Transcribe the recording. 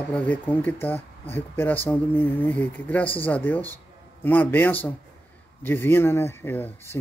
Para ver como que tá a recuperação do menino Henrique. Graças a Deus, uma bênção divina, né?